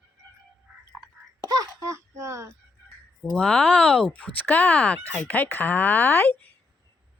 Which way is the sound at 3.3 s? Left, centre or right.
Centre.